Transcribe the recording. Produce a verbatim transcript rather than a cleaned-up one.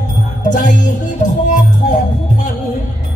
ใจคอของมัน